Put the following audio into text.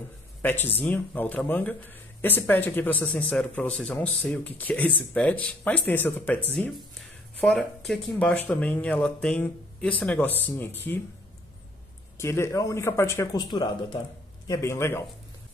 Patchzinho na outra manga. Esse patch aqui, pra ser sincero pra vocês, eu não sei o que que é esse patch, mas tem esse outro patchzinho. Fora que aqui embaixo também ela tem esse negocinho aqui, que ele é a única parte que é costurada, tá? E é bem legal.